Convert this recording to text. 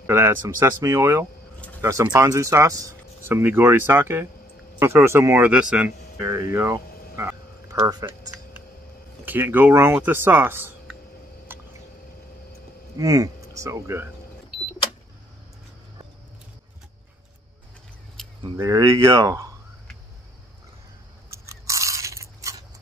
Gonna add some sesame oil. Got some ponzu sauce, some nigori sake. I'm gonna throw some more of this in. There you go. Perfect. Can't go wrong with the sauce. So good. And there you go.